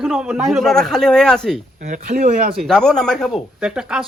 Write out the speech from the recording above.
নাই। বুকরাটা খালি হয়ে আছে। খালি হয়ে আছে। যাবো না মার খাবো? তো একটা কাজ।